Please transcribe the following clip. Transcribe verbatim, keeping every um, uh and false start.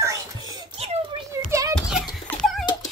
Get over here, Daddy.